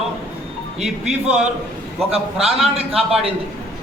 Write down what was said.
ఈ P4 ఒక ప్రాణాన్ని కాపాడింది.